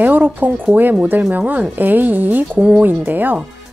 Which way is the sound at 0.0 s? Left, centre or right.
Right.